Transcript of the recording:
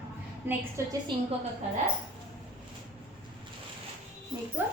Next వచ్చేసి ఇంకొక colour మీకు.